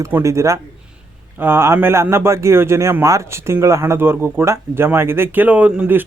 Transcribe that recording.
ತೆಗೆದುಕೊಂಡಿದ್ದೀರಾ. ಆಮೇಲೆ ಅನ್ನಭಾಗ್ಯ ಯೋಜನೆಯ ಮಾರ್ಚ್ ತಿಂಗಳ ಹಣದವರೆಗೂ ಕೂಡ ಜಮಾ ಆಗಿದೆ. ಕೆಲವೊಂದಿಷ್ಟು.